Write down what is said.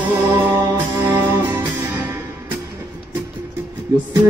יוסף.